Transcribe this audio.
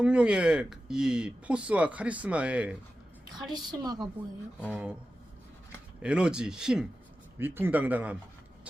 청룡의 이 포스와 카리스마의 카리스마가 뭐예요? 에너지, 힘, 위풍당당함.